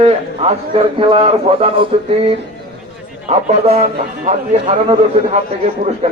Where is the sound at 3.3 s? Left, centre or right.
Right.